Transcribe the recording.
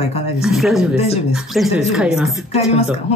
行かないですか？大丈夫です。大丈夫です。大丈夫です。帰ります。帰りますか？